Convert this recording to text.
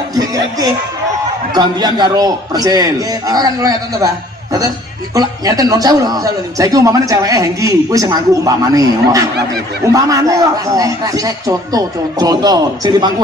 Nggih. Gantian karo Percil. Nggih, niku kan kula ngeten to, Pak. Terus kula ngeten, non sewu lho, sewu lho. Saiki umpamane ceweke Hengki, kuwi sing mangku umpamane, umpamane kok. Praktek contoh, contoh. Contoh sing dipangku.